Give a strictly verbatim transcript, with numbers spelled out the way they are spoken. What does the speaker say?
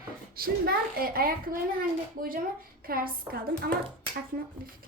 Şimdi ben e, ayakkabılarını hangi renk boyayacağıma kararsız kaldım ama aklıma bir fikir.